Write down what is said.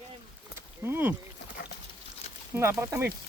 Napakatamis.